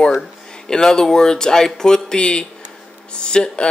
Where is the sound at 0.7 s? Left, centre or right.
Centre.